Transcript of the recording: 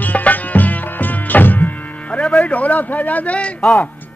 अरे भाई ढोला शहजादे। हाँ।